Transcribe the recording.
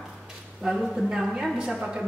Lalu benangnya bisa pakai.